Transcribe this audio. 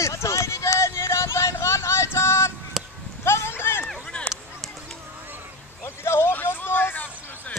Verteidigen, jeder an seinen Ran, Altern! Komm, umdrehen! Und wieder hoch, Justus!